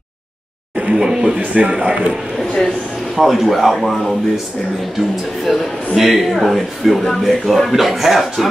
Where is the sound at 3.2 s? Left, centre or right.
Centre.